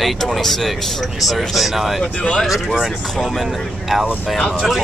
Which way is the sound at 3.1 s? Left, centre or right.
Centre.